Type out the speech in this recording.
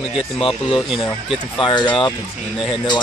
To get them up a little, you know, get them fired up, and they had no